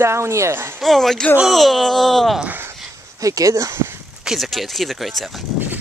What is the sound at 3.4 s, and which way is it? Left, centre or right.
Speech, right.